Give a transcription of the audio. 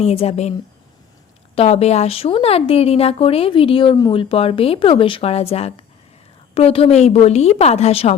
যাবেন। তবে আসুন আর দেরি না করে ভিডিওর মূল পর্বে প্রবেশ করা যাক। প্রথমেই বলি বাধা।